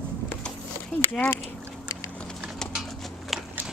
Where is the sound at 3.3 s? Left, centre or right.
Centre.